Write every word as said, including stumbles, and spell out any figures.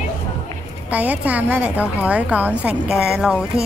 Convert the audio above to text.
第一站呢，嚟到海港城嘅露天。